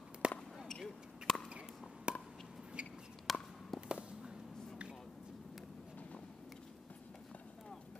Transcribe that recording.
You. Nice. No.